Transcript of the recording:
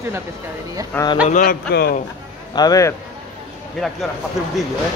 Una pescadería. A lo loco. A ver, mira qué horas para hacer un vídeo, ¿eh?